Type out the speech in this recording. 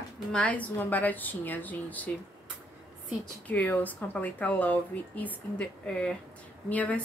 Mais uma baratinha, gente. City Girls com a paleta Love is in the Air. Minha versão.